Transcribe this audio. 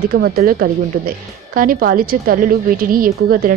అధిక మొత్తంలో కలిగి ఉంటుంది. కానీ పాలిచ్చే తల్లులు వీటిని ఎక్కువగా తినడం.